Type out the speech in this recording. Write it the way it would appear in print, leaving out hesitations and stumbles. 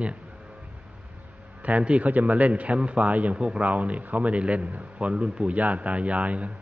เนี่ย แทนที่เขาจะมาเล่นแคมป์ไฟอย่างพวกเราเนี่ยเขาไม่ได้เล่นคนรุ่นปู่ย่าตายายครับ